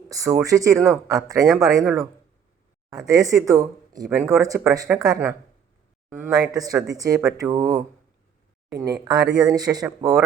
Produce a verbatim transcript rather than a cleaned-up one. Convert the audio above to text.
സൂക്ഷിച്ചിരുന്നോ, അത്രേ ഞാൻ പറയുന്നുള്ളൂ. അതേ സിദ്ധു, ഇവൻ കുറച്ച് പ്രശ്നക്കാരനാ, നന്നായിട്ട് ശ്രദ്ധിച്ചേ പറ്റൂ. പിന്നെ ആരതി അതിനുശേഷം ബോർ.